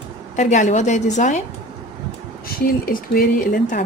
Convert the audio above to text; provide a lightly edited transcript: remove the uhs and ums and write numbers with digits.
ارجع لوضع design، شيل ال query اللي انت.